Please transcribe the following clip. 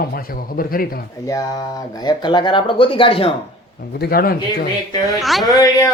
મળશે કોઈ ખબર ખરી તમે? એટલે આ ગાયક કલાકાર આપણે ગોતી કાઢશે. બધી કાઢો ને તો.